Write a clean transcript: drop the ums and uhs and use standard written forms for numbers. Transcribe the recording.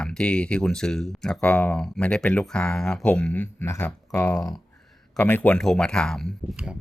ที่คุณซื้อ แล้วก็ไม่ได้เป็นลูกค้าผมนะครับ ก็ไม่ควรโทรมาถามครับ